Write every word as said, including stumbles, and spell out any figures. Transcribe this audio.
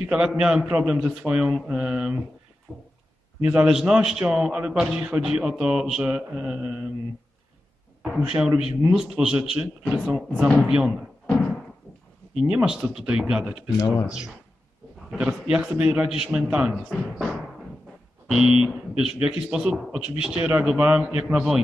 Kilka lat miałem problem ze swoją em, niezależnością, ale bardziej chodzi o to, że em, musiałem robić mnóstwo rzeczy, które są zamówione. I nie masz co tutaj gadać, pyskować. No właśnie. I teraz jak sobie radzisz mentalnie z tym? I wiesz, w jaki sposób oczywiście reagowałem jak na wojnę.